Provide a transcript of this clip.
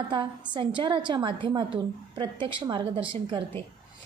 माता संचाराच्या माध्यमातून प्रत्यक्ष मार्गदर्शन करते.